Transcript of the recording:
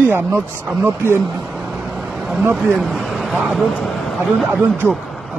I'm not PNB. I'm not PNB. I don't joke.